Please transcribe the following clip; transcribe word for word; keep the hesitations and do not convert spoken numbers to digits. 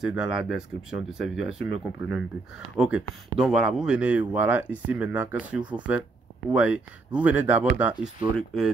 Dans la description de cette vidéo. Est-ce que vous me comprenez un peu? Ok, donc voilà, vous venez, voilà, ici maintenant, qu'est-ce qu'il faut faire? Vous voyez, vous venez d'abord dans historique, euh,